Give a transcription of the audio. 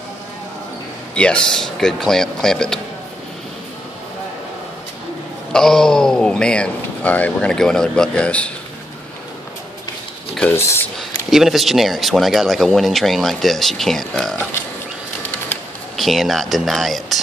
Yes, good clamp, clamp it. Oh, man. All right, we're going to go another buck, guys. Because even if it's generics, when I got like a winning train like this, you cannot deny it.